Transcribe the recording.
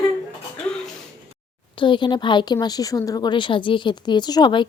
তো এখানে ভাইকে মাসি সুন্দর করে সাজিয়ে খেতে দিয়েছে, সবাই।